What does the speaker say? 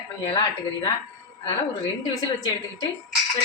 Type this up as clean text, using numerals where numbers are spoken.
கொஞ்சம் இலை ஆட்டுக்கறி தான். அதனால் ஒரு 2 விசில் வச்சு எடுத்துக்கிட்டு.